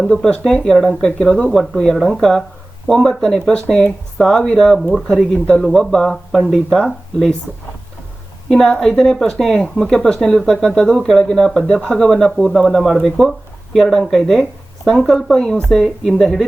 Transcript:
ಒಂದು ಪ್ರಶ್ನೆ 2 ಅಂಕಕ್ಕಿರೋದು, ಒಟ್ಟು 2 ಅಂಕ. ಒಂಬತ್ತನೇ ಪ್ರಶ್ನೆ, ಸಾವಿರ ಮೂರ್ಖರಿಗಿಂತಲೂ ಒಬ್ಬ ಪಂಡಿತ ಲೇಸು. ಇನ್ನು ಐದನೇ ಪ್ರಶ್ನೆ ಮುಖ್ಯ ಪ್ರಶ್ನೆಯಲ್ಲಿರ್ತಕ್ಕಂಥದ್ದು, ಕೆಳಗಿನ ಪದ್ಯಭಾಗವನ್ನು ಪೂರ್ಣವನ್ನು ಮಾಡಬೇಕು, 2 ಅಂಕ ಇದೆ. ಸಂಕಲ್ಪ ಹಿಂಸೆಯಿಂದ ಹಿಡಿದು.